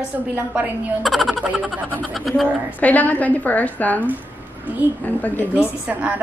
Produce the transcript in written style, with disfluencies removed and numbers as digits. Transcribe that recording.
So, bilang pa rin yun. Pwede pa yun na pang 24 hours. Kailangan 24 hours lang? Ligo. Ang pagligo? At least isang araw.